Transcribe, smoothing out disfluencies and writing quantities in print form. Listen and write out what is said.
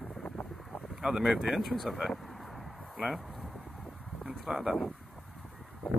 Oh, they moved the entrance, have they? No? Entrada.